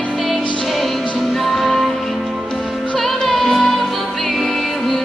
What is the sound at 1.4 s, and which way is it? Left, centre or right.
Music, centre.